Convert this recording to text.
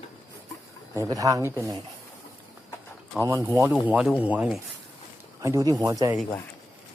ไหนไปทางนี้เป็นไง อ๋อมันหัวดูหัวดูหัวนี่ ให้ดูที่หัวใจดีกว่า